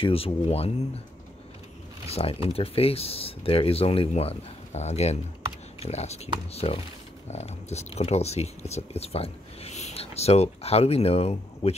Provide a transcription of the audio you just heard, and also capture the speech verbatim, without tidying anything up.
Choose one. Assign interface. There is only one. Uh, again, I can ask you. So uh, just Control C. It's, it's fine. So how do we know which